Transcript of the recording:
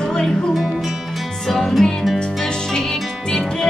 Ihop som ett försiktigt.